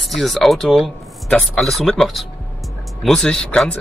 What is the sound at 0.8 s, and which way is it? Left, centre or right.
Speech, centre.